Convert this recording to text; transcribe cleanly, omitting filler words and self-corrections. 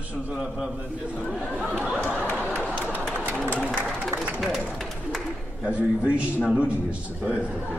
To naprawdę jest niesamowite. Kaziu, i wyjść na ludzi jeszcze, to jest dopiero.